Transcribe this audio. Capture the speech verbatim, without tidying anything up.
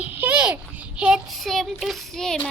हे हेच same to same.